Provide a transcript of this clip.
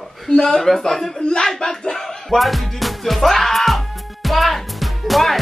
No, the rest are lie back down. Why do you do this to yourself? Why? Why?